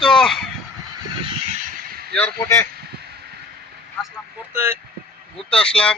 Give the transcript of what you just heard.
তো এয়ারপোর্টে আসলাম ঘুরতে। ঘুরতে আসলাম।